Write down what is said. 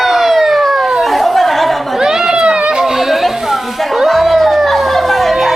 엄마 나가자, 엄마. 이따가 엄마가 여기.